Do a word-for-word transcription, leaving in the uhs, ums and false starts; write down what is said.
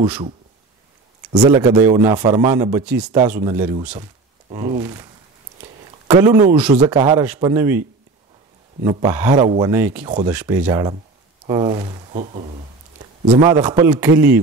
وشو زه لکه د یو نافرمانه بچي ستاسو نه لرې اوسم. کلونه وشو، ځکه هره شپه نه وي نو په هره اوونۍ کې خو د شپې ژاړم. زما د خپل کلي.